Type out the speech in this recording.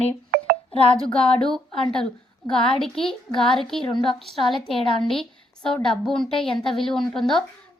రాజుగాడు అంటారు. గాడికి గారికి రెండు అక్షరాలే తేడా అండి. సో డబ్బు ఉంటే ఎంత విలువ ఉంటుందో.